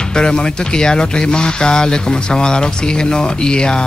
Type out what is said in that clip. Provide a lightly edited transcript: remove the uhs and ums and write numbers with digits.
Pero el momento que ya lo trajimos acá, le comenzamos a dar oxígeno y a